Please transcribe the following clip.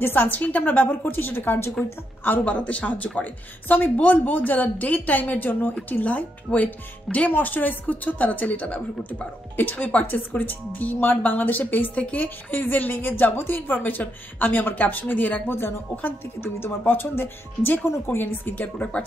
যে সানস্ক্রিনটা আমরা ব্যবহার করছি সেটা কার্যকারিতা আরো বাড়াতে সাহায্য করে। সো আমি বলবো যারা ডে টাইমের জন্য একটি light weight day moisturise খুঁজছো তারা চাইলে এটা ব্যবহার করতে পারো। এটা আমি পারচেস করেছি ডি মার্ট বাংলাদেশের পেজ থেকে। পেজের লিঙ্কের যাবতীয় ইনফরমেশন আমি আমার ক্যাপশনে দিয়ে রাখবো, যেন ওখান থেকে তুমি তোমার পছন্দের যে কোনো Korean skin care product.